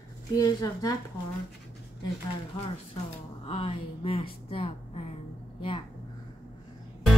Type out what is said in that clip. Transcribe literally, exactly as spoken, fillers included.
Because of that part, it's very hard, so I messed up and yeah.